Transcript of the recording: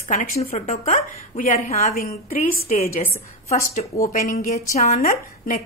Connection protocol, we are having three stages. First, opening a channel. Next,